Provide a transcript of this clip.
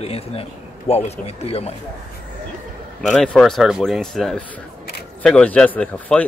The incident, what was going through your mind? When I first heard about the incident, I figured it was just like a fight.